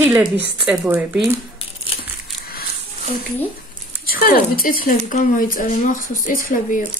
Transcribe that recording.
ჩხილების წებოები. ები? ჩხილები წითლები გამოიწერე, მახსოვს წითლები იყო.